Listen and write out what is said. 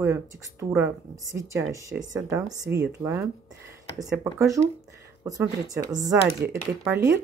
Текстура светящаяся, да, светлая. Сейчас я покажу. Вот смотрите, сзади этой палетки.